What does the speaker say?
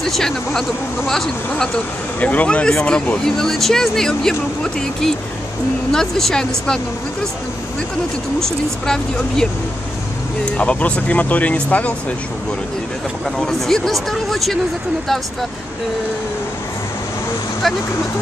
Надзвичайно багато повноважень, багато И огромный объем работы. обов'язків І величезний об'єм роботи, який, ну, надзвичайно складно виконати, тому що він справді об'ємний. А вопрос о крематории не ставился еще в городе? Или это пока на уровне разговора? Згідно старого чинного законодавства, питання крематорію.